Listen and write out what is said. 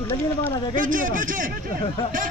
Lagi na ba na?